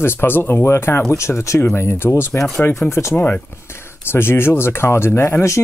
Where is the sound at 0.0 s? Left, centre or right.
Left.